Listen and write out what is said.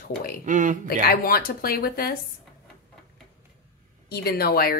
toy. Like, I want to play with this, even though I